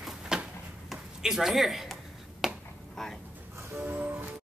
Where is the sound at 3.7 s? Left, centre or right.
Right.